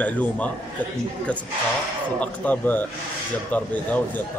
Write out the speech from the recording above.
معلومة كتبقى في الاقطاب ديال الدار البيضاء وديال.